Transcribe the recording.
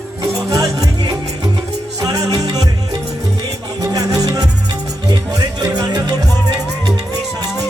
সকাল থেকে সারাদিন ধরে এই বাবু দেখাশোনা, এই বরের জন্য রান্না করতে হবে, এই শাশুড়ি।